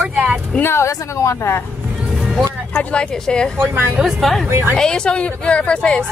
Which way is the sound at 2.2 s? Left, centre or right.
Centre.